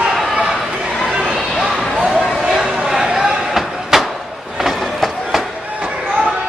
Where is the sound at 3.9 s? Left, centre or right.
Centre.